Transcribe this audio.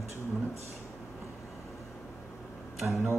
2 minutes. I know.